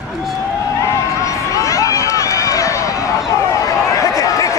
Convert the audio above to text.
Pick it, pick.